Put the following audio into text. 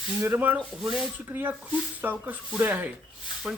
निर्माण होण्याची क्रिया खूप सावकाश पुढे आहे, पण.